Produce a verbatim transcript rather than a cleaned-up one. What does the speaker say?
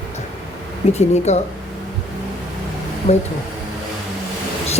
วิธีนี้ก็ไม่ถูก